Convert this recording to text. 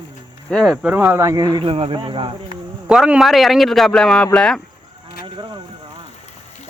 ஏ பெருமாள் தான் அங்கே வீட்டில் பார்த்துட்டு இருக்கான். குரங்கு மாதிரி இறங்கிட்டு இருக்காப்புல மாப்பிள்ள.